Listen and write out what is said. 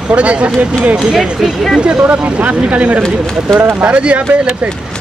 थोड़ा जी ठीक है, ठीक है, पीछे थोड़ा पीछे मास्क निकालिए मैडम जी, थोड़ा सा। तारा जी यहाँ पे लेफ्ट साइड।